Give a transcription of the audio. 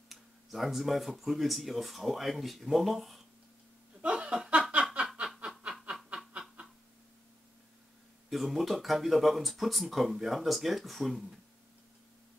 Sagen Sie mal, verprügelt Sie Ihre Frau eigentlich immer noch? Ihre Mutter kann wieder bei uns putzen kommen, wir haben das Geld gefunden.